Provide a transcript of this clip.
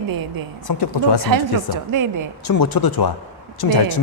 네. 너무 성격도 좋았으면 좋겠어. 자연스럽죠. 네. 춤 못 춰도 좋아. 춤 잘 추면.